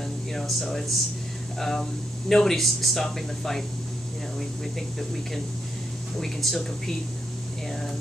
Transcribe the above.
And, you know, so it's nobody's stopping the fight. You know, we think that we can still compete and.